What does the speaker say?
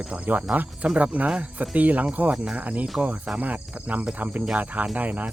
ต่อยอดเนาะสำหรับนะสตรีหลังคลอดนะ อันนี้ก็สามารถนำไปทำเป็นยาทานได้นะ